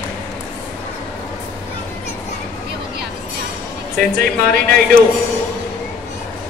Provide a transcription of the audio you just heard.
Sensei Marina Ido.